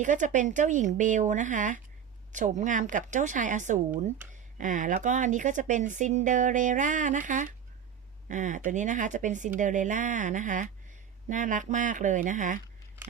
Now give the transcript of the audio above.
นี่ก็จะเป็นเจ้าหญิงเบลนะคะ โฉมงามกับเจ้าชายอสูร แล้วก็อันนี้ก็จะเป็นซินเดอเรลล่านะคะ ตัวนี้นะคะจะเป็นซินเดอเรลล่านะคะ น่ารักมากเลยนะคะ